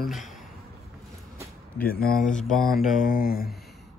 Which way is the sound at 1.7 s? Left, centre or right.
Left.